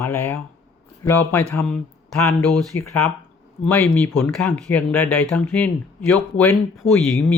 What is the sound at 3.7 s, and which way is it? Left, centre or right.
Speech, centre.